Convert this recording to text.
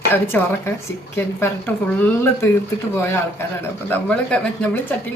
അവർ ചോറൊക്കെ chicken പെരട്ട് full തീർത്തിട്ട് പോയ ആൾക്കാരാണ്. അപ്പോൾ നമ്മൾ ചട്ടിയിൽ.